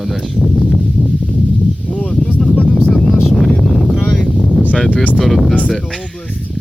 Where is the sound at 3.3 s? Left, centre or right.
Centre.